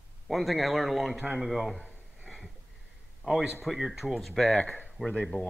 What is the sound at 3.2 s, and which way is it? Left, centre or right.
A man's voice, centre.